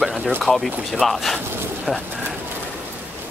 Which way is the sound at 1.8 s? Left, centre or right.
Centre.